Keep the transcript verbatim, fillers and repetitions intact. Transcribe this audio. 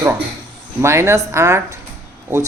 ત્રણ. માઇનસ આઠ.